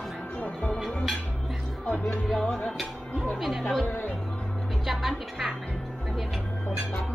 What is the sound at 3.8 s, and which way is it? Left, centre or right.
Speech, left.